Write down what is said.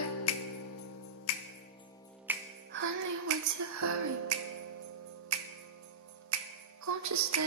Honey, what's your hurry? Won't you stay?